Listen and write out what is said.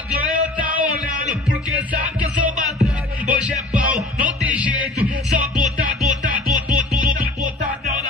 Ganhou tá olhando, porque sabe que eu sou matraca. Hoje é pau, não tem jeito, só botar, botar, botar, botar, botar.